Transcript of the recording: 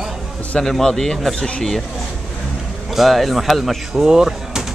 السنة الماضية نفس الشيء، فالمحل مشهور.